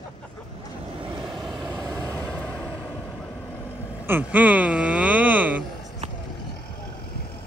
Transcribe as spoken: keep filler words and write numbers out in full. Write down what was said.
อือหือ